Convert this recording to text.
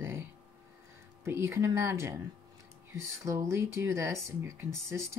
But you can imagine, you slowly do this and you're consistent.